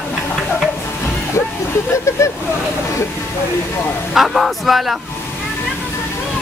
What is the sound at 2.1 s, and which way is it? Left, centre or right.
Speech, left.